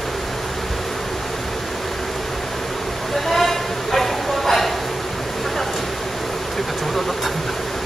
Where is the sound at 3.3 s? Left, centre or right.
Centre.